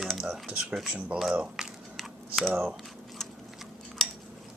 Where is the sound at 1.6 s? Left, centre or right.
Centre.